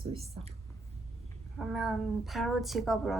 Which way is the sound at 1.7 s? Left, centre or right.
Centre.